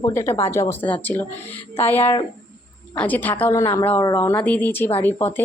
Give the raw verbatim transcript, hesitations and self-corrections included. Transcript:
উপর দিয়ে একটা বাজে অবস্থা যাচ্ছিলো। তাই আর আজকে থাকা হলো না, আমরা রওনা দিয়ে দিয়েছি বাড়ির পথে।